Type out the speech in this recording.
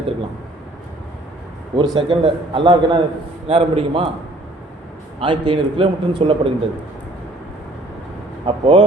இருக்கலாம். ஒரு செகண்டில் அல்லாஹ்க்கு என்ன நேரம் பிடிக்குமா? 1500 கிலோமீட்டர்னு சொல்லப்படுகின்றது. அப்போது.